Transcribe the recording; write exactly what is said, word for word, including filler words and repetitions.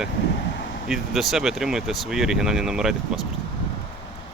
Їдете до себе, отримуєте свої оригінальні номера і техпаспорт.